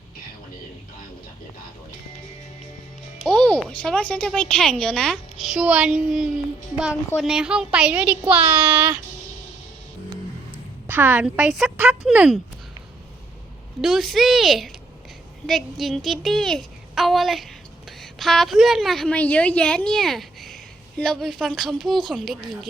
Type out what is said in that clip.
แค่วันนี้อินกล้ามาจับกีตาร์ตัวนี้ โอ้ฉันว่าฉันจะไปแข่งอยู่นะ ชวน บางคนในห้องไปด้วยดีกว่า ผ่านไปสักพักหนึ่ง ดูสิ เด็กหญิงกิตตี้ เอาอะไร พาเพื่อนมาทำไมเยอะแยะเนี่ย เราไปฟังคำพูดของเด็กหญิง